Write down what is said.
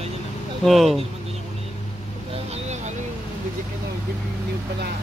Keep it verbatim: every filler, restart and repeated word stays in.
Oo. Ano lang, ano yung legit ka na, hindi pa na.